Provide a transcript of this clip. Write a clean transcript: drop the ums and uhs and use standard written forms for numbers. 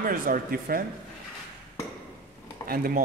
Are different and the